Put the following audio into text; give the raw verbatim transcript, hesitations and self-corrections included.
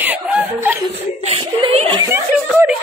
नहीं।